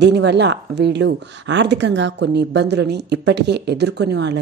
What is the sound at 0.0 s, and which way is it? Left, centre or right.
A woman's voice, right.